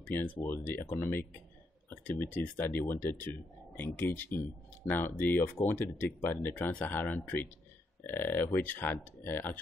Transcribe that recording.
Europeans was the economic activities that they wanted to engage in. Now, they of course wanted to take part in the trans-Saharan trade, which had